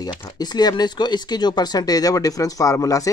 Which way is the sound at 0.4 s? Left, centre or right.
Left.